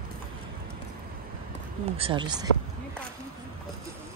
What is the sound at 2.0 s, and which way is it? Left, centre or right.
Speech, centre.